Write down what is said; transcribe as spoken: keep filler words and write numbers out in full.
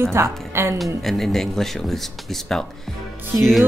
I like it. And and in the English it would be spelled Q.